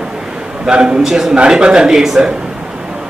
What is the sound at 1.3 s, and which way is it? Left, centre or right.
Speech, right.